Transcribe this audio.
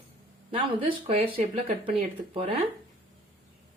நான் வந்து ஸ்கொயர் ஷேப்ல கட் பண்ணி எடுத்துக்க போறேன்.